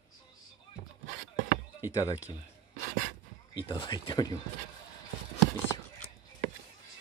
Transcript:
いただきます。いただいております。よいしょ。